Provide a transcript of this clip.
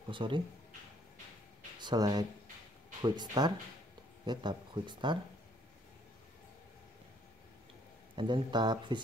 Oh, sorry. Select quick start. Okay, tap quick start, and then tap.